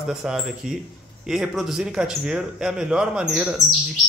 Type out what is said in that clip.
Dessa ave aqui. E reproduzir em cativeiro é a melhor maneira de